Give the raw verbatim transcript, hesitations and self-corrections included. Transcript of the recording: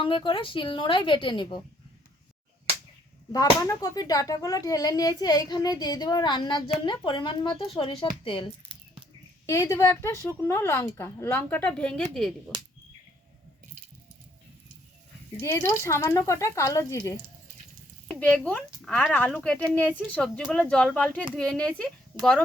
সঙ্গে করে শিলনোড়ায় বেটে নেব। ভাপানো কপির ডাঁটাগুলো ঢেলে নিয়েছি। এইখানে দিয়ে দেবো রান্নার জন্য পরিমাণ মতো সরিষার তেল। দিয়ে দেবো একটা শুকনো লঙ্কা, লঙ্কাটা ভেঙে দিয়ে দিব। দিয়ে দেবো সামান্য কটা কালো জিরে। বেগুন আর আলু কেটে নিয়েছি, সবজিগুলো জল পাল্টে ধুয়ে নিয়েছি। গরম।